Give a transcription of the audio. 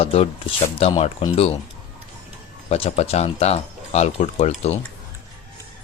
ದೊಡ್ಡ ಶಬ್ದ ಮಾಡಿಕೊಂಡು ಪಚ ಪಚ ಅಂತ ಹಾಲು ಕುಡ್ಕೊಳ್ತು.